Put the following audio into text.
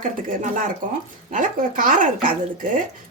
பார்க்கறதுக்கு நல்லாயிருக்கும். நல்லா காரம் இருக்காது அதுக்கு.